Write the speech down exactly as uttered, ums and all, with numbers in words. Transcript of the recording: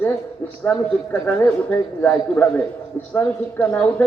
ইসলামী শিক্ষাটাকে উঠে যায় কিভাবে, ইসলামী শিক্ষা না উঠে।